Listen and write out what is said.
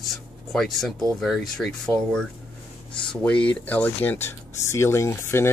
Quite simple, very straightforward. Suede, elegant ceiling finish.